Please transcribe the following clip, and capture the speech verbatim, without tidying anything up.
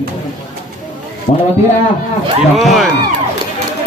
Pangalawang tira. Yun.